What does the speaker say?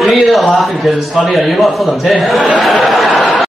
You're either laughing because it's funny or you work for them too.